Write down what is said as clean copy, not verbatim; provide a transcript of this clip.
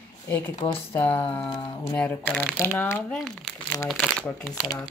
E che costa 1,49 euro, che magari faccio qualche insalata.